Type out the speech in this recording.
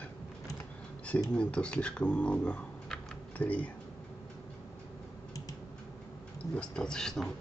Сегментов слишком много. 3. Достаточно.